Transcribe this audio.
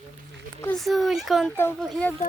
Козулька он там виглядає.